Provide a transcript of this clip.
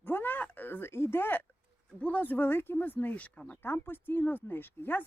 Вона йде, була з великими знижками, там постійно знижки. Я